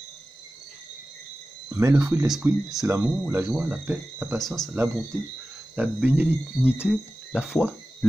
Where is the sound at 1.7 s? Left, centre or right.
Centre.